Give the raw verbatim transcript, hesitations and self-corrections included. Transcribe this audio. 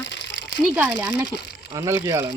నీకు కాదులే, అన్నకి. అన్నలకి ఇవ్వాలి.